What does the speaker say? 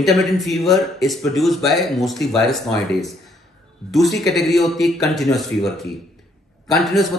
Intermittent fever is produced by mostly virus nowadays. दूसरी category होती है कंटिन्यूअस fever की। कंटिन्यूअस।